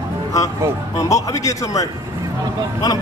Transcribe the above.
Huh? Boat. On boat. How we get to America? On a boat. On a